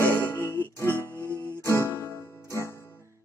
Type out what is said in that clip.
(no speech)